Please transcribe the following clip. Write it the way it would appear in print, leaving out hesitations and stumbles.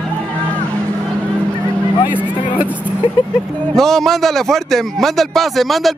Ay, es que está grabando usted. No, mándale fuerte, manda el pase, manda el